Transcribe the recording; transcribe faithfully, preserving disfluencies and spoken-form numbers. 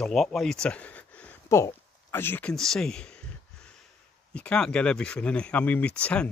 A lot later. But as you can see, you can't get everything in it. I mean, my tent.